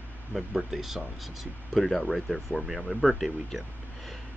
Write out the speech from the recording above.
My birthday song, since he put it out right there for me on my birthday weekend.